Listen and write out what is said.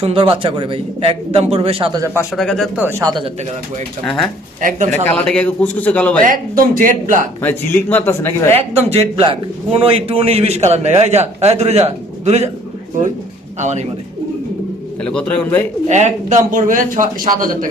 সুন্দর বাচ্চা করে ভাই, একদম পড়বে 7500 টাকা। যায় তো 7000 টাকা রাখবো একদম। হ্যাঁ হ্যাঁ একদম। এটা কালারটা কি একদম কুচকুচে কালো ভাই? একদম জেড ব্ল্যাক। ভাই ঝিলিক মারতাছে নাকি ভাই? একদম জেড ব্ল্যাক, কোনো একটু 19-20 কালার নাই। এই যা, এই দূরে যা, দূরে যা, ওই আমার এই মারে। তাহলে কত রাখুন ভাই? একদম পড়বে 7000 টাকা।